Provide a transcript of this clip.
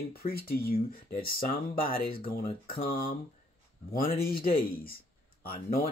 Preach to you that somebody's going to come one of these days, anoint.